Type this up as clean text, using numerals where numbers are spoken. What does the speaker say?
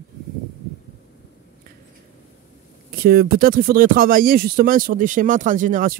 Que peut-être il faudrait travailler justement sur des schémas transgénérationnels.